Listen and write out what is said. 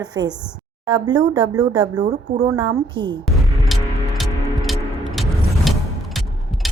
Interface. WWWর পুরো নাম কি?